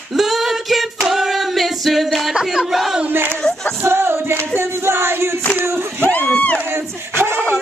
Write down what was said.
Looking for a mister that can romance, slow dance and fly you to Paris, France. Hey.